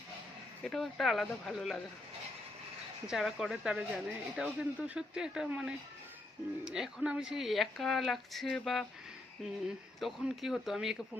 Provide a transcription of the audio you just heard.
এটাও একটা আলাদা ভালো লাগা, যারা করে তারা জানে। এটাও কিন্তু সত্যি একটা মানে এখন আমি সেই একা লাগছে বা তখন কি হতো, আমি একে ফোন।